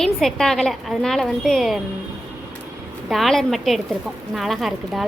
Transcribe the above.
Set ஆகலை, அதனால் வந்து டாலர் மட்டும் எடுத்திருக்கோம். அழகாக இருக்குது டாலர்.